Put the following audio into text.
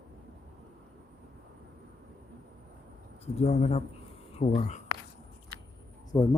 สุดยอดนะครับ ทัวร์ สวยมาก